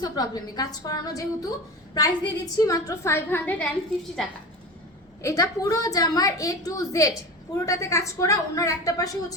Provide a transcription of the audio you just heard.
প্রবলেমই কাজ করানো যেহেতু। প্রাইস দিয়ে দিচ্ছি মাত্র 550 টাকা। এটা পুরো জামার A to Z পুরোটাতে কাজ করা। ওনার একটা পাশে হচ্ছে।